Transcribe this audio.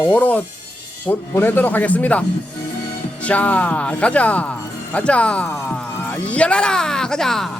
5로 보내도록 하겠습니다. 자, 가자, 가자, 열어라, 가자.